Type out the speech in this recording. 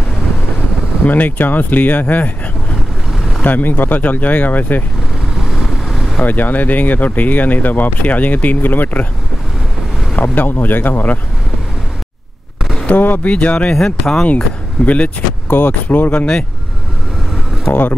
मैंने एक चांस लिया है, टाइमिंग पता चल जाएगा वैसे, अगर जाने देंगे तो ठीक है, नहीं तो वापसी आ जाएंगे। 3 kilometre up down हो जाएगा हमारा। तो अभी जा रहे हैं थांग विलेज को एक्सप्लोर करने, और।